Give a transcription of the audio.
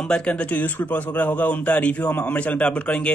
के अंदर जो यूजफुल प्रोडक्ट्स वगैरह होगा उनका रिव्यू हम हमारे चैनल पे अपलोड करेंगे।